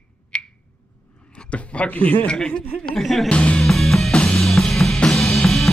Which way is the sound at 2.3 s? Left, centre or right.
Centre.